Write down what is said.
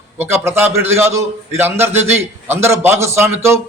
ఒక ప్రతాప్ రెడ్డి కాదు, ఇది అందరిది, అందరి భాగస్వామితో.